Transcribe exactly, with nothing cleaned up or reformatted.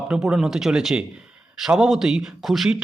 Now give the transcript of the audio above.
স্বপ্নপূরণ হতে চলেছে। স্বভাবতই খুশি।